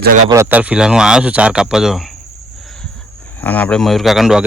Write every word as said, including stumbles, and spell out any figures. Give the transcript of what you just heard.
જગા પર અત્યારે ફિલહાલ હું આવ્યો છું ચાર કાપવા જો, અને આપણે મયુર કાકાને ડોગે.